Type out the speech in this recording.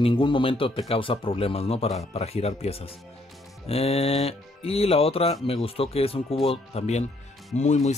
Ningún momento te causa problemas, ¿no? Para girar piezas. Y la otra me gustó que es un cubo también muy muy